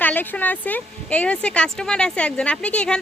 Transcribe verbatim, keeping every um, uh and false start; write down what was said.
Collection আছে। এই হচ্ছে কাস্টমার আছে একজন। আপনি কি এখান